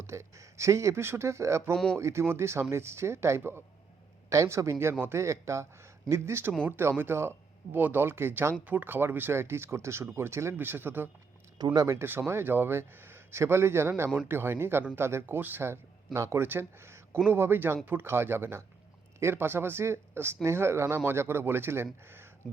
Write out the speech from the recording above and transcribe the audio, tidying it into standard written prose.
সেই এপিসোডের প্রোমো ইতিমধ্যেই সামনে এসেছে। টাইমস অফ ইন্ডিয়ার মতে একটা নির্দিষ্ট মুহূর্তে অমিতাভ দলকে জাঙ্ক ফুড খাওয়ার বিষয়ে টিচ করতে শুরু করেছিলেন, বিশেষত টুর্নামেন্টের সময়। জবাবে শেফালি জানান এমনটি হয়নি, কারণ তাদের কোচ স্যার না করেছেন কোনোভাবেই জাঙ্ক ফুড খাওয়া যাবে না। এর পাশাপাশি স্নেহ রানা মজা করে বলেছিলেন,